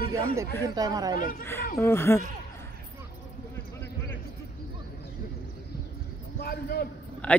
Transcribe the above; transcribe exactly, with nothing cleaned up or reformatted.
Am de Pikine tay ma ray leen.